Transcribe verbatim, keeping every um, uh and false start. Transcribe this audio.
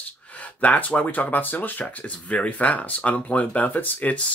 That's why we talk about stimulus checks. It's very fast. Unemployment benefits, it's